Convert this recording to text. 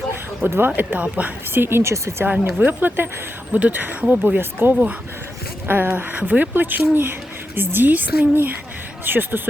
У два етапи. Всі інші соціальні виплати будуть обов'язково виплачені, здійснені. Що стосується